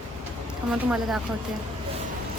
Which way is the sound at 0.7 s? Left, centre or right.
Centre.